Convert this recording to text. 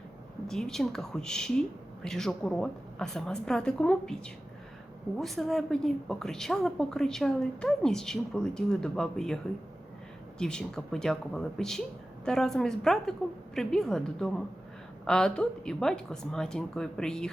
Дівчинка хутчій, пиріжок у рот, а сама з братиком у піч. Гуси лебеді покричали, покричали та ні з чим полетіли до баби Яги. Дівчинка подякувала печі та разом із братиком прибігла додому. А тут і батько з матінкою приїхали.